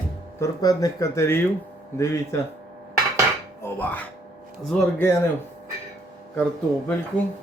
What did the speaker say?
торпедних катерів. Дивіться. Оба. Зваргенив картопельку.